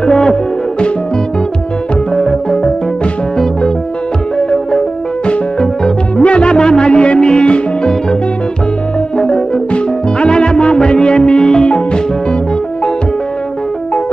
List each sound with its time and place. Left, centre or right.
0.0 s music: centre
2.1 s music: centre
5.2 s music: left
10.2 s music: left